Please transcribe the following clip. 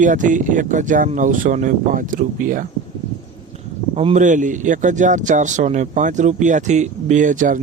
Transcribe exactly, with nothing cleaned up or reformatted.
રૂપિયાથી એક હજાર નવસો ને પાંચ રૂપિયા. અમરેલી એક હજાર ચારસો ને પાંચ રૂપિયાથી બે હજાર.